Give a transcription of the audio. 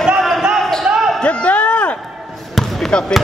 Get back! Pick up, pick.